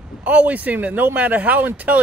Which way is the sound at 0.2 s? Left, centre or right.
Right.